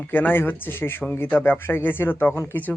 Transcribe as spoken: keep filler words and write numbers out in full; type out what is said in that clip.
কেনাই হচ্ছে সেই সঙ্গীতা ব্যবসায় গিয়েছিল, তখন কিছু।